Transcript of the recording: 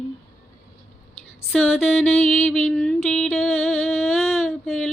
சோதனையை வென்றிட.